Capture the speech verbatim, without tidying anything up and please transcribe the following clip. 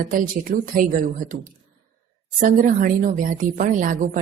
તલ જેટલું થઈ ગયું હતું. સંગ્રહણીનો વ્યાધિ પણ લાગુ.